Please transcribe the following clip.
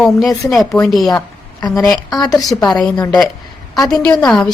Home നേഴ്സിനെ appoint ചെയ്യാം. അങ്ങനെ ആദർശ് പറയുന്നുണ്ട്. അതിന്റെ ഒന്നും.